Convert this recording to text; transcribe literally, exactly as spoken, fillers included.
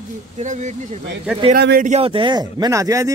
तेरा वेट नहीं सही। क्या तेरा वेट क्या होता है? मैं नाच गया।